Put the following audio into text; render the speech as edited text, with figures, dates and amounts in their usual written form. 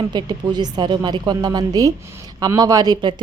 పెట్టి పూజిస్తారు. మరికొంతమంది అమ్మవారి ప్రతి.